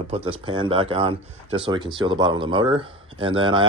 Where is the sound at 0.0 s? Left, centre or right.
Centre.